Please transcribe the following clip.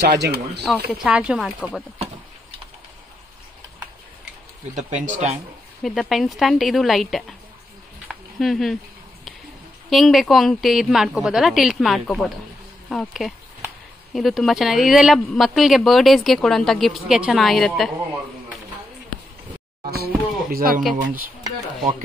Charging ones. Okay, charge ಮಾಡ್ಕೋಬೋದು. With the pen stand. With the pen stand. ಇದು light. ಹ್ಞೂ ಹ್ಞೂ ಹೆಂಗೆ ಬೇಕೋ ಹಂಗೆ ಇದು ಮಾಡ್ಕೋಬೋದಲ್ಲ, ಟಿಲ್ಟ್ ಮಾಡ್ಕೋಬೋದು. ಓಕೆ, ಇದು ತುಂಬ ಚೆನ್ನಾಗಿದೆ. ಇದೆಲ್ಲ ಮಕ್ಕಳಿಗೆ ಬರ್ಡೇಸ್ಗೆ ಕೊಡೋಂಥ ಗಿಫ್ಟ್ಸ್ಗೆ ಚೆನ್ನಾಗಿರುತ್ತೆ. Design ones.